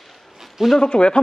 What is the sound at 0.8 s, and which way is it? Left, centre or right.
Speech, left.